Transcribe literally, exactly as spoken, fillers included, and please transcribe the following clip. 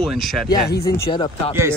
In shed here. Yeah, he's in shed up top Yeah, here.